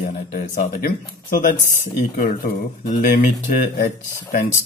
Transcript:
ചെയ്യാനായിട്ട് സാധിക്കും. So that's equal to limit h tends.